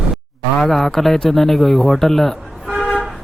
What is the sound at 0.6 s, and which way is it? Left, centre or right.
Speech, centre.